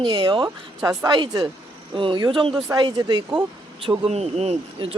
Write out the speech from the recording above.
이에요. 자, 사이즈 요 정도 사이즈도 있고 조금.